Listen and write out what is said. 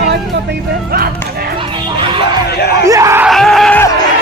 Yeah!